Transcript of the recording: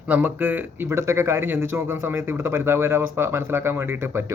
നമുക്ക് ഇവിടത്തെയൊക്കെ കാര്യം ചിന്തിച്ചു നോക്കുന്ന സമയത്ത് ഇവിടുത്തെ പരിതാപകരാവസ്ഥ മനസ്സിലാക്കാൻ വേണ്ടിയിട്ട് പറ്റും.